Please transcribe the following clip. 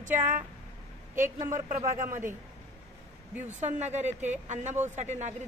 च्या 1 नंबर प्रभागामध्ये भिवसन नगर येथे अण्णाभाऊ साठे नागरी.